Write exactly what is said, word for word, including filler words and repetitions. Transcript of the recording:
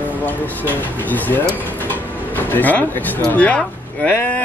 Waar is uh, Giselle? Deze Huh? extra. Ja? Eh.